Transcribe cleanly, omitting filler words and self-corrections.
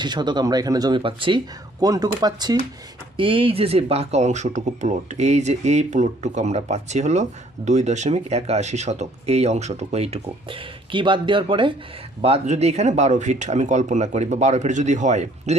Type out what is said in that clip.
শতক আমরা এখানে জমি পাচ্ছি। কোনটুকু পাচ্ছি? এই যে যে বাঁকা অংশটুকু প্লট, এই যে এই প্লটটুকু আমরা পাচ্ছি হলো 2.81 শতক, এই অংশটুকু, এইটুকু। কি বাদ দেওয়ার পরে, বাদ যদি এখানে 12 ফিট আমি কল্পনা করি, বা 12 ফিট যদি হয়, যদি।